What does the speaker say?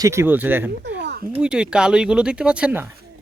ঠিকই বলছে, দেখেন ওই যে ওই কালো ইগুলো দেখতে পাচ্ছেন না?